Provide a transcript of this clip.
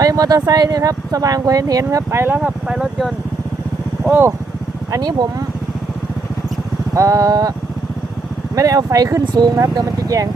ไฟมอเตอร์ไซค์เนี่ยครับสว่างกว่าเห็นครับไปแล้วครับไปรถยนต์ โอ้ อันนี้ผม ไม่ได้เอาไฟขึ้นสูงนะครับเดี๋ยวมันจะแยง